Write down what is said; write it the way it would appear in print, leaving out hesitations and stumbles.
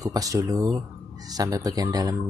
Kupas dulu sampai bagian dalam.